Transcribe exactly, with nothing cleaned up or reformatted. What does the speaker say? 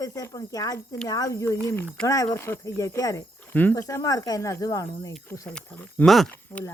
છે પણ કે આજ તમે આવજો એમ ઘણા વર્ષો થઈ જાય ત્યારે. હમ? પછી અમારે કાંઈ ના જવાનું નહીં કુશલ થડે. માં. ઓલા.